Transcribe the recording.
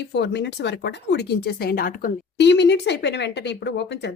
4 minutes వరకు కూడా ఉడికించేసేయండి అటుకుల్ని. 3 minutes అయిపోయిన వెంటనే ఇప్పుడు ఓపెన్ చేద్దాం.